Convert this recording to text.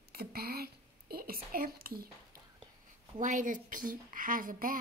The bag, it is empty. Why does Pete has a bag?